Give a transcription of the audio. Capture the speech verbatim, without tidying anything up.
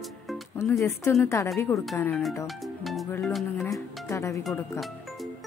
ഒന്ന് ജസ്റ്റ് ഒന്ന് തടവി കൊടുക്കാനാണ് കേട്ടോ. മുകളിലൊന്നിങ്ങനെ തടവി കൊടുക്കാം.